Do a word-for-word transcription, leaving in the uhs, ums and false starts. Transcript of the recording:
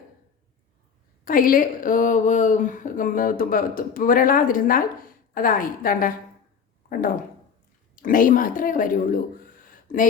കയ്യിൽ പുരളാതിരുന്നാൽ അതായി. ദാണ്ട കണ്ടോ, നെയ്യ് മാത്രമേ വരുള്ളൂ. നെയ്യ്.